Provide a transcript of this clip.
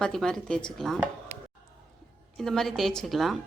சப்பாத்தி மாதிரி தேய்ச்சிக்கலாம். இந்த மாதிரி தேய்ச்சிக்கலாம்.